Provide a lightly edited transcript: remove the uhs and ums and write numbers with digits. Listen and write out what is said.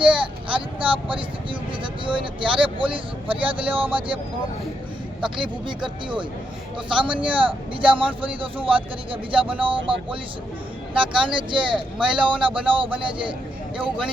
આ રીતના પરિસ્થિતિ ઊભી થતી હોય ને ત્યારે પોલીસ ફરિયાદ લેવામાં જે તકલીફ ઊભી કરતી હોય તો સામાન્ય બીજા માણસોની તો શું વાત કરી કે બીજા બનાવોમાં પોલીસના કારણે જ જે મહિલાઓના બનાવો બને છે એવું ઘણી.